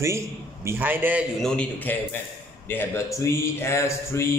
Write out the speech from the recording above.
Behind there, you no need to care when. They have a 3S, 3.